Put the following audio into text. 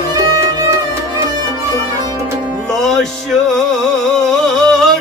Laşı.